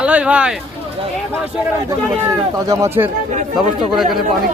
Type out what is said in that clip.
ভাই। দেখতে পাচ্ছেন এখানে তাজা মাছের ব্যবস্থা করে এখানে পানি।